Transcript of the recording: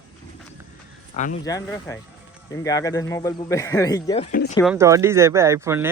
આનું ધ્યાન રખાય, કેમ કે આ કદાચ મોબાઈલ બોબાઈલ લઈ ગયા, શિવમ તો અડી જાય ભાઈ આઈફોન ને.